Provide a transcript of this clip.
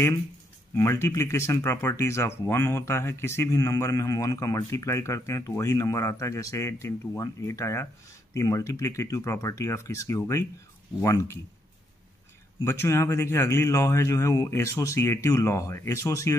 Same multiplication properties of 1 होता है। किसी भी नंबर में हम 1 का मल्टीप्लाई करते हैं तो वही नंबर आता है। जैसे 8 × 1 8 आया, तो ये multiplicative property of किसकी हो गई, 1 की। बच्चों यहाँ पे देखिए अगली लॉ है जो है वो एसोसिएटिव लॉ है।